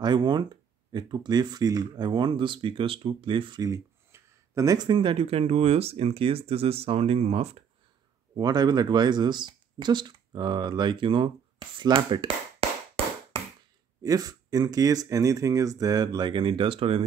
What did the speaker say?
I want it to play freely. I want the speakers to play freely. The next thing that you can do is, in case this is sounding muffed, what I will advise is just slap it. If in case anything is there, like any dust or anything.